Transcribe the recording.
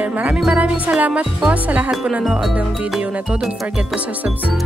Maraming maraming salamat po sa lahat po nanood ng video na to. Don't forget po sa